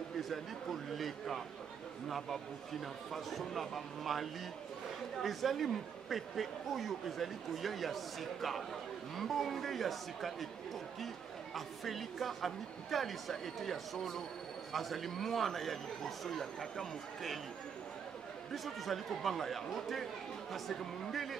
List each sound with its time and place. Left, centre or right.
0.2 s speech: centre
11.5 s speech: centre
18.5 s speech: centre